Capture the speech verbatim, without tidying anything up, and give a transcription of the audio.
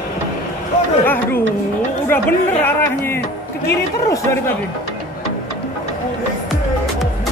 Aduh, udah bener arahnya. Ke kiri terus dari tadi.